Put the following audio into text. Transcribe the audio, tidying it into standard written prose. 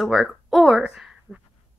Work or.